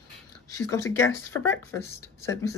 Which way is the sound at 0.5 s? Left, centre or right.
Centre.